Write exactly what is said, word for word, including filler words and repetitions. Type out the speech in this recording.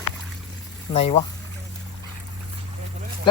ไหนวะ